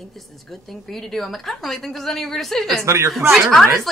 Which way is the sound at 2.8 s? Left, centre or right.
Right.